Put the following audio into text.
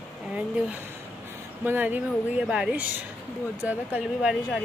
And Manali में हो गई है बारिश बहुत ज़्यादा, कल भी बारिश आ रही।